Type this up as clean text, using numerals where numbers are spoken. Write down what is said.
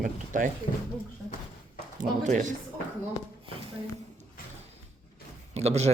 Tutaj. No bo tu jest. Jest okno. Tutaj. Dobrze.